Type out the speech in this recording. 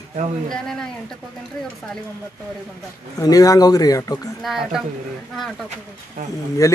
ಮುಂಜಾನೆ ನಾ 8ಕ್ಕೆ ಹೋಗೇನ್ರಿ, ಇವ್ರು ಸಾಲಿಗೆ 9:30 ಬಂದಾರ. ನೀವು ಹೆಂಗೆ ಹೋಗಿರಿ ಆಟೋಕ್ಕೆ? ನಾ ಆಟೋಕ್ಕೆ ಹೋಗಿ. ಎಲ್ಲಿ?